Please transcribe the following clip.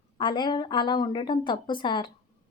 అలా ఉండటం తప్పు సార్.